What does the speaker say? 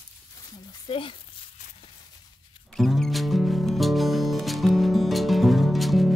No lo sé.